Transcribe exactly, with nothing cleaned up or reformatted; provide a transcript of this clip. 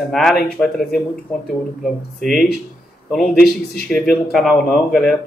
Cenário. A gente vai trazer muito conteúdo para vocês. Então não deixe de se inscrever no canal não, galera.